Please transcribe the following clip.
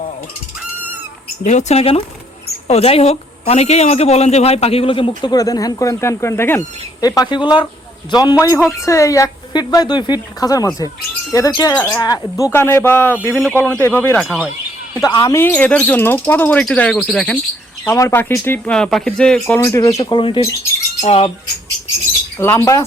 বের হচ্ছে না কেন? ও যাই হোক, অনেকেই আমাকে বলেন যে ভাই পাখিগুলোকে মুক্ত করে দেন, হ্যান করেন ত্যান করেন। দেখেন এই পাখিগুলোর জন্মই হচ্ছে এই 1 fit by 2 fit খাঁচার মাঝে। এদেরকে দোকানে বা বিভিন্ন কলোনিতে এভাবেই রাখা হয়, কিন্তু আমি এদের জন্য কত বড় একটি জায়গা করছি দেখেন। আমার পাখির যে কলোনিটি রয়েছে, কলোনিটির লম্বা।